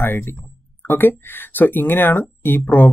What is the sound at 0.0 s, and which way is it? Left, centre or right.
Speech, left.